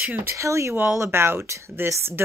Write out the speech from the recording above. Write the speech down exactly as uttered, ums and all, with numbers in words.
To tell you all about this.